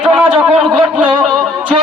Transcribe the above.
ঘটনা যখন ঘটলো।